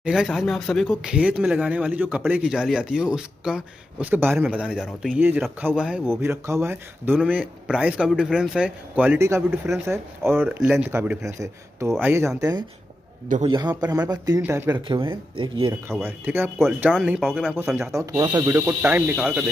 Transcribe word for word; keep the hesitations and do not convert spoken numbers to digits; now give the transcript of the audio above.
Guys, आज मैं आप सभी को खेत में लगाने वाली जो कपड़े की जाली आती है उसका उसके बारे में बताने जा रहा हूँ। तो ये जो रखा हुआ है वो भी रखा हुआ है, दोनों में प्राइस का भी डिफरेंस है, क्वालिटी का भी डिफरेंस है और लेंथ का भी डिफरेंस है। तो आइए जानते हैं। देखो यहाँ पर हमारे पास तीन टाइप के रखे हुए हैं, एक ये रखा हुआ है, ठीक है। आप जान नहीं पाओगे, मैं आपको समझाता हूँ, थोड़ा सा वीडियो को टाइम निकाल कर।